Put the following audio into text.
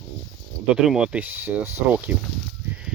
дотримуватись сроків.